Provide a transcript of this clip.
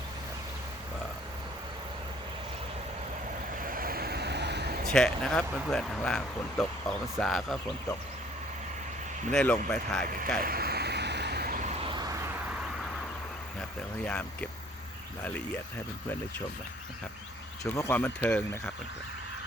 ก็ แฉะนะครับเพื่อนๆทางล่างฝนตกออกพรรษาก็ฝนตก ไม่ได้ลงไปถ่ายใกล้ๆ นะครับแต่พยายามเก็บ รายละเอียดให้เพื่อนๆได้ชมนะครับ ชมเพื่อความบันเทิงนะครับเพื่อนๆ